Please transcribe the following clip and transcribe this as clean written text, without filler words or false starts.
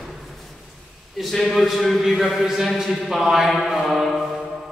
Is able to be represented by